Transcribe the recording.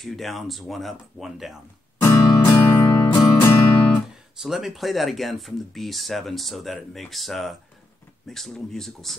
Two downs, one up, one down. So let me play that again from the B7 so that it makes a little musical sense.